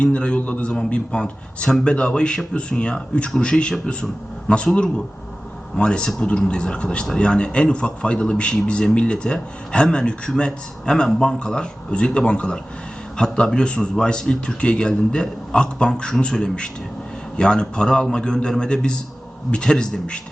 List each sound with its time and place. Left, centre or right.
0.0 s a man's voice: left